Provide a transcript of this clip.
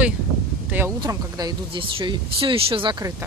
Это я утром, когда иду, здесь все еще закрыто.